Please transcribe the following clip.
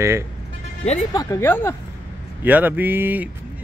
यार ये पक गया होगा। यार अभी।